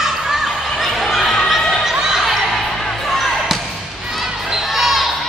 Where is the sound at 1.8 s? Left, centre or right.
Centre.